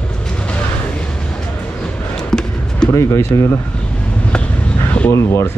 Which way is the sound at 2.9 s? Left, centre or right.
Left.